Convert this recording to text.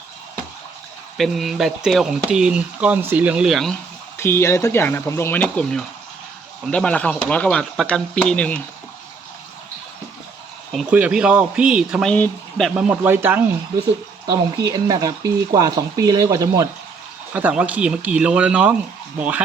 เป็นแบตเจลของจีนก้อนสีเหลืองๆทีอะไรสักอย่างนะผมลงไว้ในกลุ่มอยู่ ผมได้มาราคา600กว่าบาทประกันปีหนึ่ง ผมคุยกับพี่เขาบอกพี่ทำไมแบตมันหมดไวจัง รู้สึกตอนผมขี่ NMAX อะปีกว่า2ปีเลยกว่าจะหมด เขาถามว่าขี่มากี่โลแล้วน้องบอก